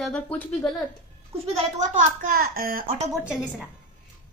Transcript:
अगर कुछ भी गलत हुआ तो आपका ऑटोबोट चलने से रहा।